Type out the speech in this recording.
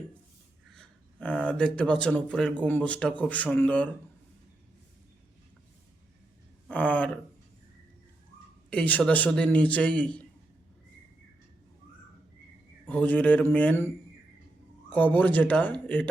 দেখতে পাচ্ছেন উপরের গম্বুজটা খুব সুন্দর। আর এই সোজাসুজি নিচেই হুজুরের মেন কবর যেটা, এটা।